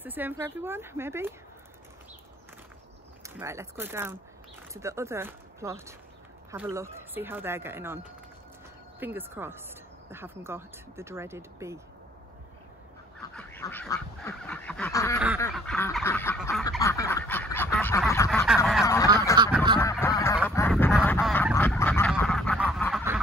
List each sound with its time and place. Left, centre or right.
0.0 s speech: centre
3.3 s speech: centre
9.0 s speech: centre
13.3 s duck: centre
19.3 s goose: centre
19.8 s goose: centre